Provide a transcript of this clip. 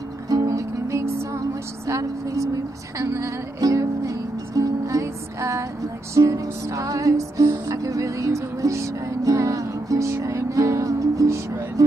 Hoping we can make some wishes out of planes. We pretend that airplanes in the night sky like shooting stars. I could really use a wish right now, wish right now, wish right now.